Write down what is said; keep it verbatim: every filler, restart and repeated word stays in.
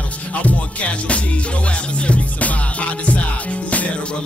I want casualties, no adversary survive. I decide who's dead or alive.